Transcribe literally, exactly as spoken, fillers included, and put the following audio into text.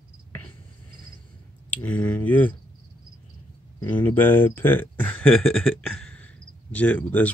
And yeah, ain't a bad pet. Jet, but that's.